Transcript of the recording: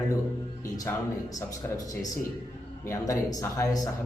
ఈ ఛానల్ని సబ్స్క్రైబ్ చేసి మీ అందరి సహాయ.